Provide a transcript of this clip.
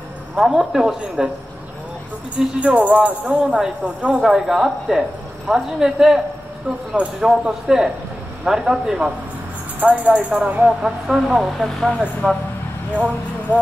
守ってほしいんです。築地市場は場内と場外があって初めて一つの市場として成り立っています。海外からもたくさんのお客さんが来ます。日本人も。